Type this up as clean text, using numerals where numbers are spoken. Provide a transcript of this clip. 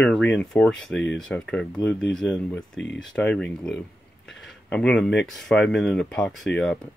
To reinforce these after I've glued these in with the styrene glue, I'm going to mix 5-minute epoxy up.